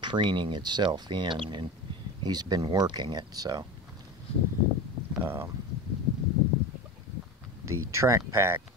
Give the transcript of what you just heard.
Preening itself in, and he's been working it, so the TracPac